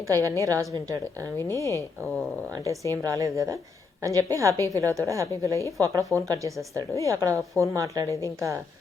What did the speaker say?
ఇంకా ఇవన్నీ రాజు వింటాడు. విని అంటే సేమ్ రాలేదు కదా అని చెప్పి హ్యాపీ ఫీల్ అవుతాడు. హ్యాపీ ఫీల్ అయ్యి అక్కడ ఫోన్ కట్ చేసేస్తాడు. అక్కడ ఫోన్ మాట్లాడేది ఇంకా.